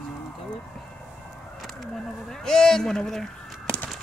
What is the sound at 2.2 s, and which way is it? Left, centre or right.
Speech, centre.